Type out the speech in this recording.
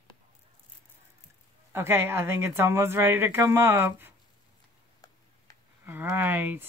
Okay, I think it's almost ready to come up. All right.